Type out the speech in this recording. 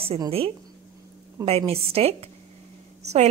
By mistake. So.